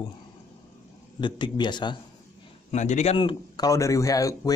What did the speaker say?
detik biasa. Nah, jadi kan kalau dari